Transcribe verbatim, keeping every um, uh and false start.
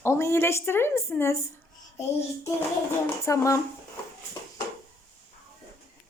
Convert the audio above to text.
Onu iyileştirir misiniz? Değiştireceğim. Tamam.